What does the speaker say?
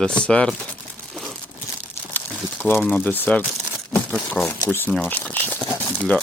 Десерт. Відклав на десерт така вкусняшка ще для.